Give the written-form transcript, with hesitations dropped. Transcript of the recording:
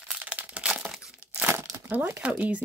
I like how easy